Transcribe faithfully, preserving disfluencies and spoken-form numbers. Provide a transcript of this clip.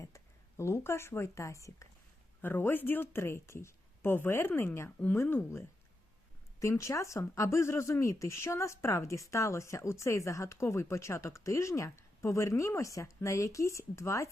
Лукаш Войтасік. Розділ третій. Повернення у минуле. Тим часом, аби зрозуміти, що насправді сталося у цей загадковий початок тижня, повернімося на якісь двадцять.